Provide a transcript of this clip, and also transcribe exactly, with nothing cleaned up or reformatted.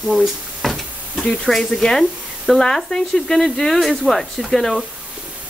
When we do trays again. The last thing she's gonna do is what? She's gonna